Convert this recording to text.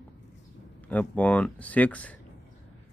Upon 6.